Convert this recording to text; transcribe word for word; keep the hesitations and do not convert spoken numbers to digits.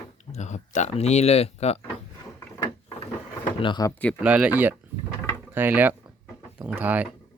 นะครับตามนี้เลยก็ นะครับ เก็บรายละเอียด ให้แล้ว ตรงท้าย